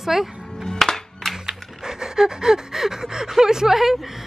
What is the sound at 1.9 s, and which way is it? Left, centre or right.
Speech, centre.